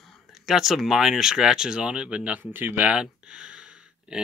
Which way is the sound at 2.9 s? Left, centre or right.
Centre.